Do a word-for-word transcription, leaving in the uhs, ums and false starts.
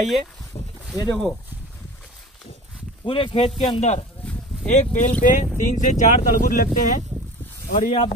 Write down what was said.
ये ये देखो, पूरे खेत के अंदर एक बेल पे तीन से चार तरबूज लगते हैं और ये आप।